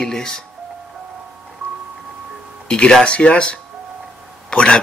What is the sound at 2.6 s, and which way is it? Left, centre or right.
Speech, centre.